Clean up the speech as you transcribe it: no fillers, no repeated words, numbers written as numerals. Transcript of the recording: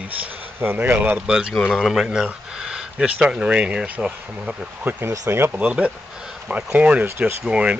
They got a lot of buds going on them right now. It's starting to rain here, so I'm gonna have to quicken this thing up a little bit. My corn is just going.